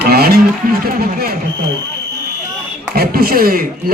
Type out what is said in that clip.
आणि उत्कृष्ट पकड, अतिशय.